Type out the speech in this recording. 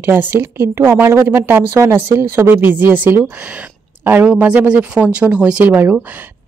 আছিল, কিন্তু আমাৰ লগত ইমান টাৰ্মছ হোৱা নাছিল, চবেই বিজি আছিলোঁ আৰু মাজে মাজে ফোন চোন হৈছিল বাৰু।